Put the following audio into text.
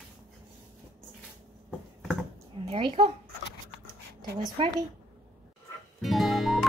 And there you go. Dough is ready.